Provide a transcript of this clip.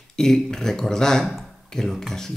Y recordad que lo que hacía